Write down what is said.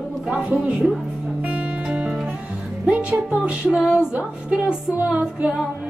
Лукав и лжив. Нынче тошно, завтра сладко.